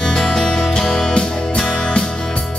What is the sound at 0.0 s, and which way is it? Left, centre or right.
Music, centre.